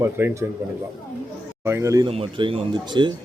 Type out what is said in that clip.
நம்ம train change பண்ணிக்கலாம். Finally நம்ம ட்ரெயின் வந்துச்சு.